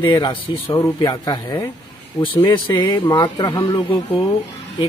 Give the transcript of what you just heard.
राशि 100 रुपये आता है, उसमें से मात्र हम लोगों को।